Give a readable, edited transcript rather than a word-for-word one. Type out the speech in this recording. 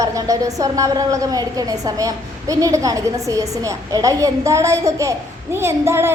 പറഞ്ഞുകൊണ്ട് ഒരു സ്വർണ്ണാഭരണങ്ങളൊക്കെ മേടിക്കണേ സമയം. പിന്നീട് കാണിക്കുന്ന CS-നെയാ. എടാ എന്താടാ ഇതൊക്കെ, നീ എന്താടാ?